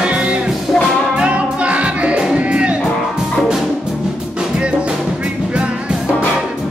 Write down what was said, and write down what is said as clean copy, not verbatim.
Nobody gets a free ride.